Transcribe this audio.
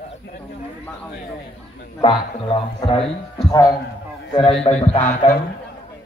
បាទ កន្លងស្រីថងសេរីបីប្រការទៅ។